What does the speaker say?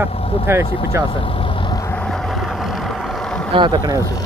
اتھے اسی پہنچاسن۔ اے تکنے ہوسو۔